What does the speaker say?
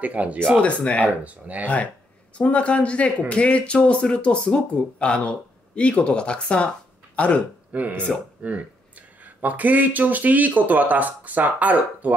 って感じがそうですね。あるんですよね。はい。そんな感じで、こう、傾聴するとすごく、いいことがたくさんあるんですよ。うん。まあ、傾聴していいことはたくさんあると。